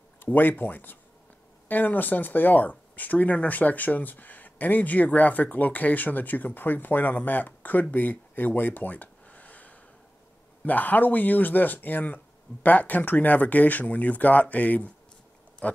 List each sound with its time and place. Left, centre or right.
0.2 s speech: left
7.9 s a sound: left
10.6 s speech: left
15.6 s pig: left